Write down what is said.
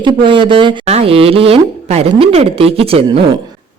പോയത്? ആ ഏലിയൻ പരുന്തിന്റെ അടുത്തേക്ക് ചെന്നു.